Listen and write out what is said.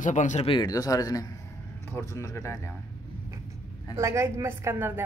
500 रुपये गेर दो सारे जने, फॉर्च्यूनर कटा लिया मैं। लगा मैं स्कैनर दे।